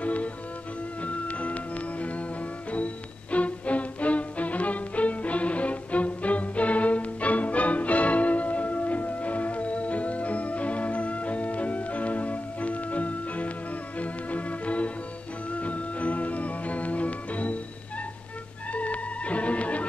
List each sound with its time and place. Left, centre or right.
0.0 s music: left
18.7 s music: left